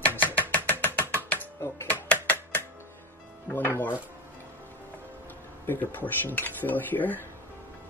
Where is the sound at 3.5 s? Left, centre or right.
Left.